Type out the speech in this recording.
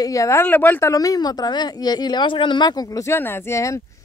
Y a darle vuelta a lo mismo otra vez. Y le va sacando más conclusiones, así es él.